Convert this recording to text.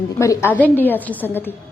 మరి అదండి అసలు సంగతి.